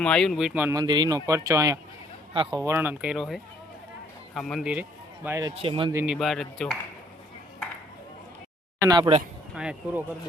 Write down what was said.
આવ્યું ને બુટમાન મંદિર, એનો પરચો અહીંયા આખો વર્ણન કર્યો છે. આ મંદિરે બહાર જ છે, મંદિરની બહાર જ જો. અને આપણે અહીંયા પૂરો કરી.